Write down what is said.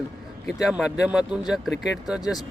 की त्या माध्यमातून ज्या क्रिकेटचं जे.